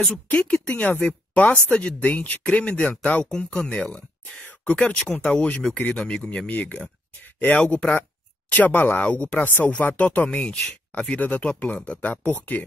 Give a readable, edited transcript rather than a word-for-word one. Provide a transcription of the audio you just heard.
Mas o que que tem a ver pasta de dente, creme dental com canela? O que eu quero te contar hoje, meu querido amigo, minha amiga, é algo para te abalar, algo para salvar totalmente a vida da tua planta, tá? Por quê?